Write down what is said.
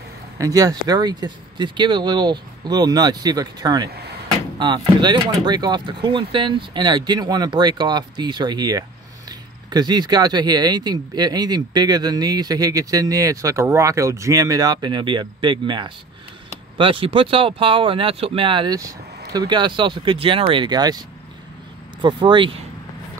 And just give it a little nudge, see if I can turn it. Because I didn't want to break off the cooling fins, and I didn't want to break off these right here. Because these guys right here, anything bigger than these right here gets in there, it's like a rock, it'll jam it up and it'll be a big mess. But she puts out power, and that's what matters. So we got ourselves a good generator, guys, for free.